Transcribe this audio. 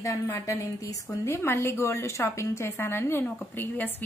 ఇదన్నమాట నేను తీసుకుంది. మళ్ళీ గోల్డ్ షాపింగ్ చేశానని నేను ఒక ప్రీవియస్